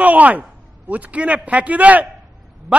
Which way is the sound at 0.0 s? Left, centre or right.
Right.